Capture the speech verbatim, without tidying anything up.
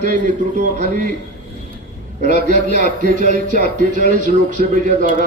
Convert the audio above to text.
नेतृत्वाखाली राज्यातल्या अठ्ठेचाळीसच्या अठ्ठेचाळीस लोकसभेच्या जागा.